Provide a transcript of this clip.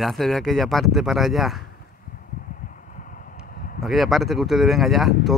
Ya se ve aquella parte para allá. Aquella parte que ustedes ven allá, todo.